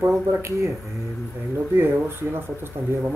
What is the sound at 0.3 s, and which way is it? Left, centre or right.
Speech, right.